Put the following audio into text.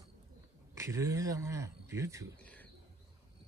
綺麗だね。 Beautiful.